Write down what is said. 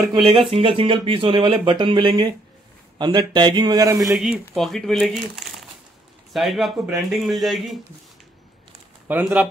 Work मिलेगा, single single piece होने वाले, बटन मिलेंगे, अंदर टैगिंग वगैरह मिलेगी, पॉकेट मिलेगी, साइड में आपको ब्रांडिंग मिल जाएगी और अंदर आपको।